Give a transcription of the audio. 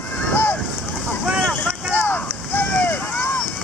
¡Afuera, sácala!